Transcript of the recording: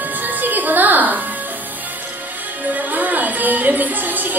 춘식이구나. 아, 얘 이름이 춘식이.